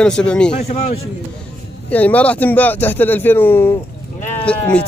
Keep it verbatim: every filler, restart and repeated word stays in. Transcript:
وسبعمية. هاي سبعة وعشرين. يعني ما راح تنباع تحت ال ألفين ومئتين.